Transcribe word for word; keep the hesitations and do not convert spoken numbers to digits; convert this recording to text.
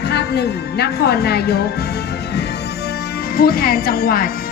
ภาคหนึ่งนครนายก ผู้แทนจังหวัด